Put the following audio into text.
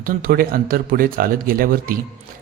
इथून थोडे अंतर पुढे चालत गेल्यावरती.